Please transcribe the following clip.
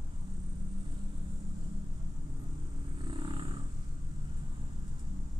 (no speech)